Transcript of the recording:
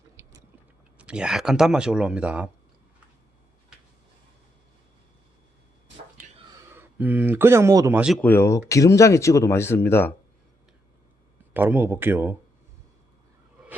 약간 단맛이 올라옵니다. 그냥 먹어도 맛있고요. 기름장에 찍어도 맛있습니다. 바로 먹어볼게요.